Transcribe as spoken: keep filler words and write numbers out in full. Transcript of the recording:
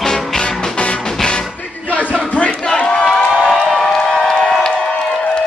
Thank you guys. Have a great night.